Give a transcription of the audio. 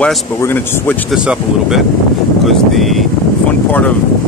West, but we're going to switch this up a little bit because the fun part of